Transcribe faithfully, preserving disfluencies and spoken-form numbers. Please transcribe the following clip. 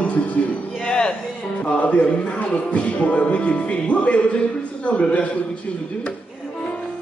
To do. Yes. Uh, the amount of people that we can feed. We'll be able to increase the number if that's what we choose to do.